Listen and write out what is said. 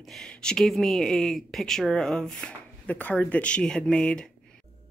She gave me a picture of the card that she had made.